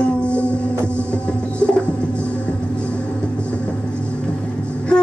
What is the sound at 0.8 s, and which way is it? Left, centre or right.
Music, left.